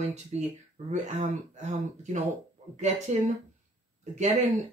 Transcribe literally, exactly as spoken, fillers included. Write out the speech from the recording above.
To be, um, um, you know, getting, getting.